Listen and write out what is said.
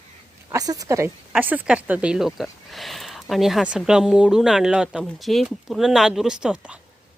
असंच करायचं, असंच करतात बाई लोक. आणि हा सगळा मोडून आणला होता, म्हणजे पूर्ण नादुरुस्त होता.